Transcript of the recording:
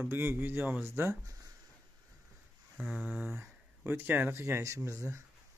Bugungi videomizda o'tgan yili qilgan ishimizni.